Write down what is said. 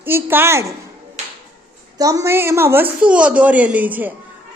એ card તમે એમાં વસ્તુઓ દોરેલી છે.